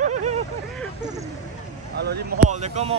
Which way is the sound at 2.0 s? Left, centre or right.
Right.